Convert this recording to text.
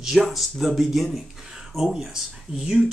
Just the beginning. Oh yes, you.